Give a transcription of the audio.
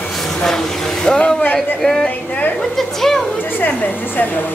Oh my God. Later. With the tail. With the December, December.